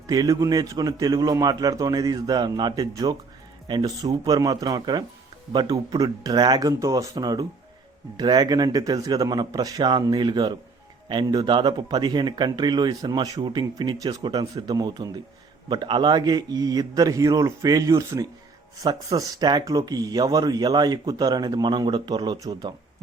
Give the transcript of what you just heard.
తెలుగు నేర్చుకుని తెలుగులో మాట్లాడతాం అనేది is the not a joke and super మాత్రం అక్కడ. బట్ ఇప్పుడు డ్రాగన్తో వస్తున్నాడు. డ్రాగన్ అంటే తెలుసు కదా మన ప్రశాంత్ నీల్ గారు. అండ్ దాదాపు 15 కంట్రీలో ఈ cinema shooting finish చేసుకోవడానికి సిద్ధమవుతుంది. బట్ అలాగే ఈ ఇద్దరు హీరోలు ఫెయిల్యూర్స్ని సక్సెస్ స్టాక్లోకి ఎవరు ఎలా ఎక్కుతారనేది మనం కూడా త్వరలో చూద్దాం.